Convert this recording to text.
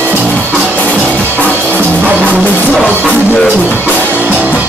I wanna talk to you.